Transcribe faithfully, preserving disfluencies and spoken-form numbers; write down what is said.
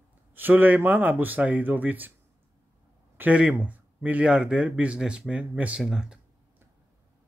Süleyman Abusaidoviç Kerimov, milyarder, biznesmen, mesenat.